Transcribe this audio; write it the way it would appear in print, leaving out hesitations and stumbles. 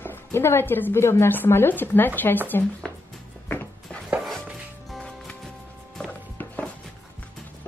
И давайте разберем наш самолетик на части.